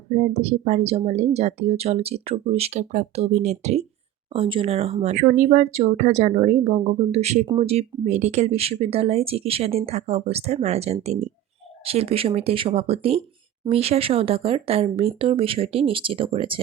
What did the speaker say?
ফেরার দেশে পাড়ি জমালেন জাতীয় চলচ্চিত্র পুরস্কারপ্রাপ্ত অভিনেত্রী অঞ্জনা রহমান। শনিবার ৪ জানুয়ারি বঙ্গবন্ধু শেখ মুজিব মেডিকেল বিশ্ববিদ্যালয়ে চিকিৎসাধীন থাকা অবস্থায় মারা যান তিনি। শিল্পী সমিতির সভাপতি মিশা সওদাগর তার মৃত্যুর বিষয়টি নিশ্চিত করেছেন।